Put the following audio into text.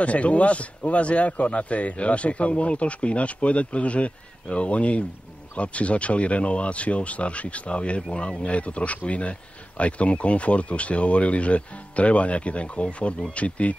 U vás je ako na tej Ja by som to mohol trošku ináč povedať, pretože oni, chlapci, začali renováciou starších stavieb, u mňa je to trošku iné. Aj k tomu komfortu ste hovorili, že treba nejaký ten komfort určitý.